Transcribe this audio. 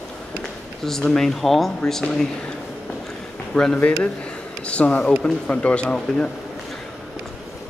This is the main hall, recently renovated. Still not open, the front door's not open yet.